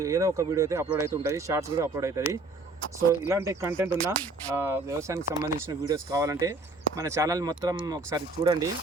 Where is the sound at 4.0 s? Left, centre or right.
Centre.